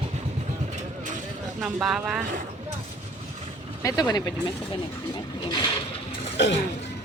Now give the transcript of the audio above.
ನಮ್ಮ ಬಾವ. ಮೆತ್ತ ಬನ್ನಿ ಬಜ್ಜಿ, ಮೆತ್ತ ಬನ್ನಿ, ಮೆತ್ತ.